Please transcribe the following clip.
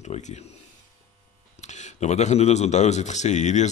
Doetjie. Nou wat ek gaan doen is, onthou ons het gesê hierdie is